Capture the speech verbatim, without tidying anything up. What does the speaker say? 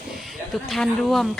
ทุกท่านร่วม